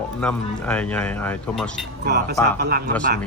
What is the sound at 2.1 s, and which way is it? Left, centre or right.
Speech, right.